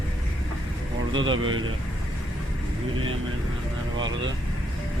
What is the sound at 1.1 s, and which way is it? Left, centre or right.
Speech, right.